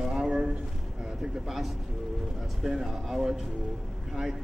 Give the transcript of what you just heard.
Hour, take the bus to spend an hour to Kai.